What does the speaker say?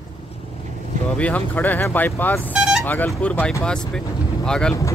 तो अभी हम खड़े हैं बाईपास, भागलपुर बाईपास पे। भागलपुर।